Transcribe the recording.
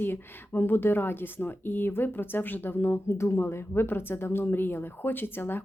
Вам буде радісно, і ви про це вже давно думали, ви про це давно мріяли. Хочеться легко.